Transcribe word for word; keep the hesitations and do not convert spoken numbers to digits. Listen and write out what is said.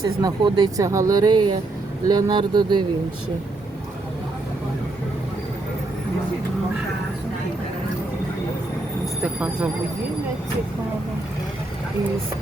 Знаходиться галерея Леонардо да Вінчі. Ось така забудівля цікава. І